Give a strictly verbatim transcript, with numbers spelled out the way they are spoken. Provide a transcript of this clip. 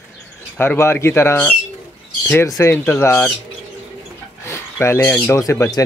हर बार की तरह फिर से इंतज़ार, पहले अंडों से बच्चे।